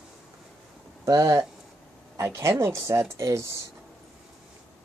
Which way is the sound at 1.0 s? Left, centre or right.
Right.